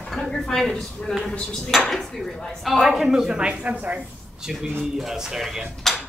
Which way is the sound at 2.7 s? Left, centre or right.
Centre.